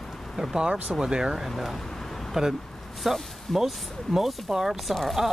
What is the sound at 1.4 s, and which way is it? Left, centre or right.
Speech, centre.